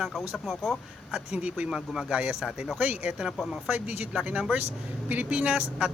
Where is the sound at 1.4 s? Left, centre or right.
Right.